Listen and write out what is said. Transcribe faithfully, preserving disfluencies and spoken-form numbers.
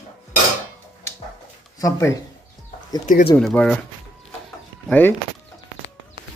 सबै यत्तिकै चाहिँ हुनु पर्यो है।